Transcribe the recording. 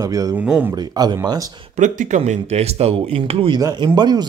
La vida de un hombre. Además, prácticamente ha estado incluida en varios